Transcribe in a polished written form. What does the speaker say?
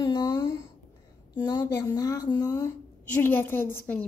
Non. Non, Bernard, non. Juliette est disponible.